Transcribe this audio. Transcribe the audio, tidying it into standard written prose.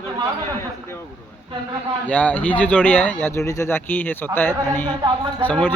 ही जी जोडी आहे, या जोडीच्या जाकी हे स्वतः आहेत आणि समोर.